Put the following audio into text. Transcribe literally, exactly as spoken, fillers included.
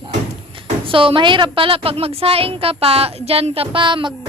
So, mahirap pala pag magsaing ka pa, dyan ka pa, mag